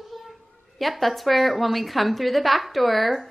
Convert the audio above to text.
Yep, that's where when we come through the back door,